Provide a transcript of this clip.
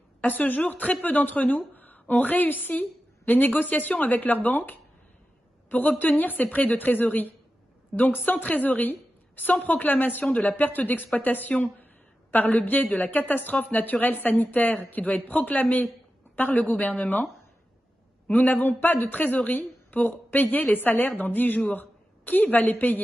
À ce jour, très peu d'entre nous ont réussi les négociations avec leurs banques pour obtenir ces prêts de trésorerie. Donc sans trésorerie, sans proclamation de la perte d'exploitation par le biais de la catastrophe naturelle sanitaire qui doit être proclamée par le gouvernement, nous n'avons pas de trésorerie pour payer les salaires dans 10 jours. Qui va les payer?